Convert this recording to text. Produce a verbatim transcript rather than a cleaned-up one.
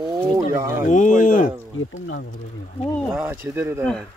오, 야, 오. 이게 뽕 나고 그러지. 야, 제대로다.